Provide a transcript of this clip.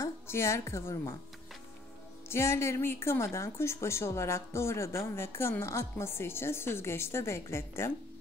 Ciğer kavurma. Ciğerlerimi yıkamadan kuşbaşı olarak doğradım ve kanını atması için süzgeçte beklettim.